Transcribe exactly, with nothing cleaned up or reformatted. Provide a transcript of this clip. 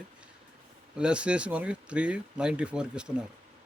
Less చేసి మనకి three ninety ఫోర్కి ఇస్తున్నారు.